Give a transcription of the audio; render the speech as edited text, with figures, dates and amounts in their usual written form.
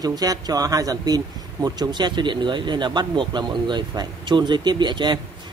Chống sét cho hai dàn pin, một chống sét cho điện lưới, nên là bắt buộc là mọi người phải chôn dây tiếp địa cho em.